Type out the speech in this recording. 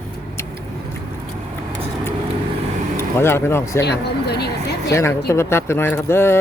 ขออนุญาตพี่น้องเสียงหนัง ผมตัวนี้ก็แซ่บ เสียงหนังตุ๊บตับๆ จักหน่อยนะครับเด้